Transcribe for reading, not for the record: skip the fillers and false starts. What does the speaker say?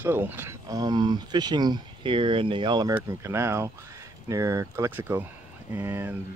So, fishing here in the All-American Canal near Calexico, and